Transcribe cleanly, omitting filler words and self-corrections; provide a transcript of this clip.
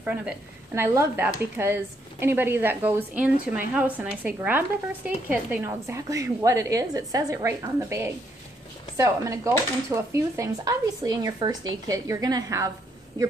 Front of it. And I love that because anybody that goes into my house and I say, grab the first aid kit, they know exactly what it is. It says it right on the bag. So I'm going to go into a few things. Obviously, in your first aid kit, you're going to have your